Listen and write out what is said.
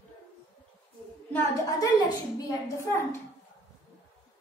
Now the other leg should be at the front.